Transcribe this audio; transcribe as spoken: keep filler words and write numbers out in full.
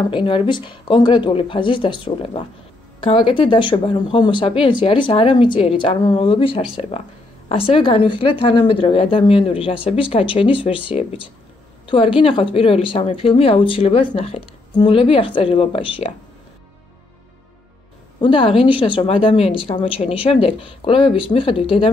გამყინვარების კონკრეტული ფაზის დასრულება. გავაკეთეთ დაშვება, რომ ჰომო საპიენსი არის არამიწიერი წარმომავლობის არსება. ასევე განვიხილეთ თანამედროვე ადამიანური რასების გაჩენის ვერსიებიც. თუ არ გინახავთ პირველი სამი ფილმი, აუცილებლად ნახეთ. ბმულები აღწერილობაშია. უნდა აღინიშნოს, რომ ადამიანის გამოჩენის შემდეგ კვლევების მიხედვით.